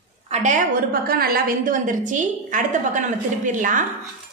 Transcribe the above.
அடை ஒரு பக்கம் நல்லா வெந்து வந்துருச்சு. அடுத்த பக்கம் நம்ம திருப்பிடலாம்.